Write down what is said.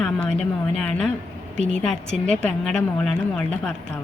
അമ്മാവന്റെ മോനാണ്. പിന്നെ ഇത് അച്ഛന്റെ പെങ്ങടെ മോളാണ്, മോളുടെ ഭർത്താവ്.